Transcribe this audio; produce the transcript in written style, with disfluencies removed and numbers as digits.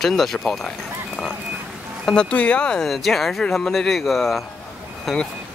真的是炮台啊！但它对岸竟然是他们的这个。